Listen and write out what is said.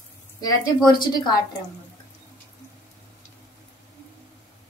எல்லாத்தையும் பொரிச்சிட்டு காட்டுறேன் உங்களுக்கு.